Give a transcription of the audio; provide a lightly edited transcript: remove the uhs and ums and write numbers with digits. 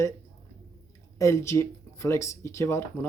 LG Flex 2 var. Buna